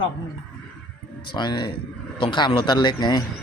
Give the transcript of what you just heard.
ซอยตรงข้ามโลตัสเล็กไง